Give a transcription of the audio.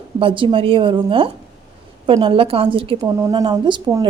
பஜ்ஜி மாதிரியே வருங்க. இப்போ நல்லா காஞ்சிருக்கு. இப்போ ஒன்று ஒன்றா நான் வந்து ஸ்பூனில்.